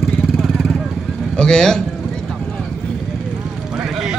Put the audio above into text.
Oke ya.